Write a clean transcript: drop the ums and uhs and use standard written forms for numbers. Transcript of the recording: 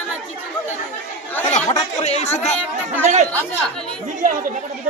তাহলে হঠাৎ করে এই সিদ্ধান্ত।